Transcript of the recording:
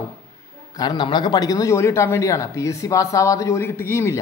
കാരണം നമ്മളൊക്കെ പഠിക്കുന്നത് ജോലി കിട്ടാൻ വേണ്ടിയാണ്. PSC പാസ്സാവാതെ ജോലി കിട്ടുകയുമില്ല.